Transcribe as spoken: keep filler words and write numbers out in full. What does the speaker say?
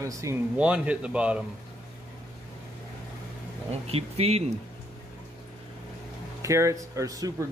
Haven't seen one hit the bottom. I'll keep feeding. Carrots are super